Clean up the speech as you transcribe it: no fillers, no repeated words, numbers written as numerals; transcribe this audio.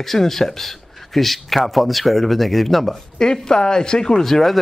X-intercepts, because you can't find the square root of a negative number. If it's equal to 0,